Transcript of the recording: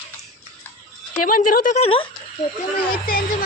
हे मंदिर होतं का ग? होतं मग हेच त्यांचं.